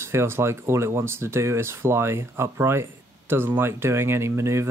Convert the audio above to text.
Feels like all it wants to do is fly upright. Doesn't like doing any maneuvers.